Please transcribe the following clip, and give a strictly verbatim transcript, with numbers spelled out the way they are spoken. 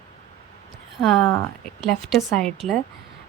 Left സൈഡിൽ.